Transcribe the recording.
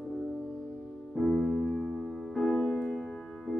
(no speech)